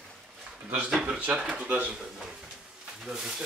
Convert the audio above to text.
Подожди, перчатки туда же тогда. Да, перчатки.